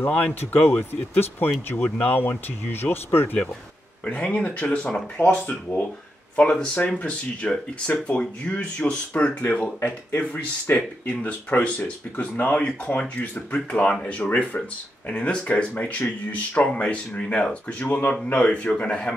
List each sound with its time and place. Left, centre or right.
0.1 s speech: left
0.7 s speech: left
4.0 s speech: left
9.8 s speech: left
13.5 s speech: left